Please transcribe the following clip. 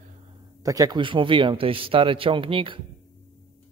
Tak jak już mówiłem, to jest stary ciągnik.